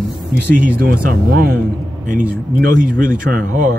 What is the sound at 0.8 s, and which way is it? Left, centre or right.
Speech, right.